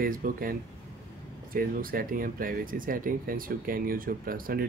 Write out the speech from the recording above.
Facebook and Facebook setting and privacy setting. Friends, you can use your personal